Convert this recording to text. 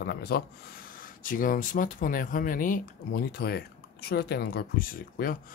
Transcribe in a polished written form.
나타나면서 지금 스마트폰의 화면이 모니터에 출력되는 걸 보실 수 있고요.